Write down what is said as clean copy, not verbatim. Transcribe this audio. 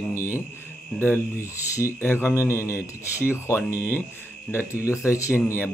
နံၣ် ဒီး 40 ခီပညီန့ၣ်န့ၣ် 18 နံၣ် ဒီးတုၤလၢ 30 နံၣ်အ